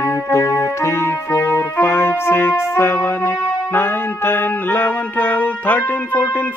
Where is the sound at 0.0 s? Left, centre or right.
Left.